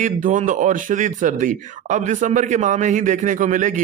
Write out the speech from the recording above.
धुंध और शदीद सर्दी अब दिसंबर के माह में ही देखने को मिलेगी।